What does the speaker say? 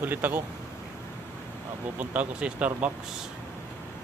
Ulit ako. Pupunta ako sa Starbucks.